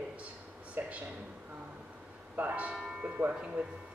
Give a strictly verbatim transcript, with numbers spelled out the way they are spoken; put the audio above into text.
Section, um, but with working with